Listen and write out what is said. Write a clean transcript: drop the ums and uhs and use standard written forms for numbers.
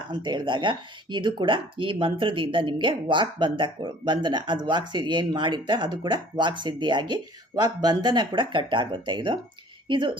ಅಂತ ಹೇಳಿದಾಗ ಇದು ಕೂಡ ಈ ಮಂತ್ರದಿಂದ ನಿಮಗೆ ವಾಕ್ ಬಂಧನ, ಅದು ವಾಕ್ ಏನು ಮಾಡಿರ್ತಾರೆ ಅದು ಕೂಡ ವಾಕ್ ಸಿದ್ಧಿಯಾಗಿ ವಾಕ್ ಬಂಧನ ಕೂಡ ಕಟ್ಟಾಗುತ್ತೆ. ಇದು.